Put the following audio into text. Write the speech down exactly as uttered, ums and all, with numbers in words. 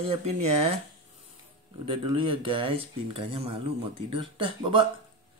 Ya Pin ya. Udah dulu ya guys, Pinkanya malu mau tidur. Dah, bye-bye.